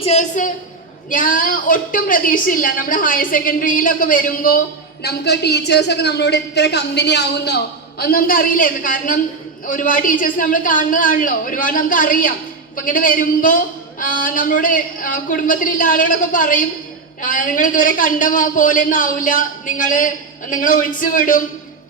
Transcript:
Teachers ഞാൻ ഒട്ടും പ്രതീക്ഷയില്ല. നമ്മുടെ ഹയർ സെക്കൻഡറിയിലൊക്കെ വരുമ്പോൾ നമുക്ക് ടീച്ചേഴ്സൊക്കെ നമ്മളോട് ഇത്ര കമ്പനി ആവുന്നോ അത് നമുക്ക് അറിയില്ലായിരുന്നു. കാരണം ഒരുപാട് ടീച്ചേഴ്സ് നമ്മൾ കാണുന്നതാണല്ലോ, ഒരുപാട് നമുക്ക് അറിയാം. അപ്പൊ ഇങ്ങനെ വരുമ്പോ നമ്മളോട് കുടുംബത്തിലുള്ള ആളുകളൊക്കെ പറയും, നിങ്ങൾ ഇതുവരെ കണ്ട പോലെ ഒന്നും ആവില്ല, നിങ്ങളെ ഒഴിച്ചു വിടും.